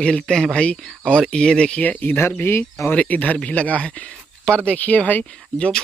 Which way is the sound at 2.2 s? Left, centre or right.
Left.